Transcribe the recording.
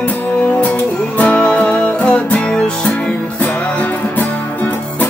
מה אדיר שמך.